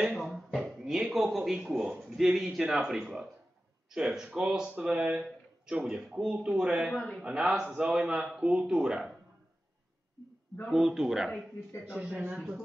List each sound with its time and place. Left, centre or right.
0.1 s a man's voice: centre
6.9 s a man's voice: centre
7.2 s a man's voice: centre
10.7 s a man's voice: centre